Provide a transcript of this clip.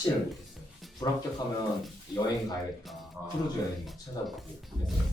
확신을 못했어요. 불합격하면 여행 가야겠다. 크루즈 여행 막 찾아보고 그랬어요.